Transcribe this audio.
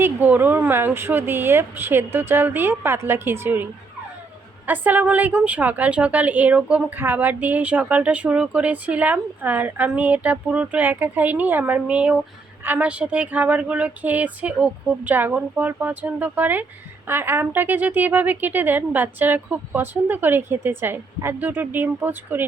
গরুর মাংস দিয়ে সেদ্ধ চাল দিয়ে পাতলা খিচুড়ি। আসসালামু আলাইকুম। সকাল সকাল এরকম খাবার দিয়েই সকালটা শুরু করেছিলাম। আর আমি এটা পুরোটা একা খাইনি, আমার মেয়েও আমার সাথে খাবারগুলো খেয়েছে। ও খুব ড্রাগন ফল পছন্দ করে, আর আমটাকে যদি এভাবে কেটে দেন বাচ্চারা খুব পছন্দ করে খেতে চায়। আর দুটো ডিম পোচ করে।